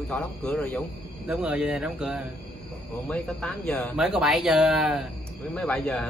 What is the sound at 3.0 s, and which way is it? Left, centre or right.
Speech, centre.